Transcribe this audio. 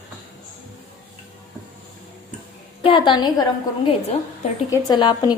हाताने गरम करून घ्यायचं. तर ठीक आहे, चला आपण.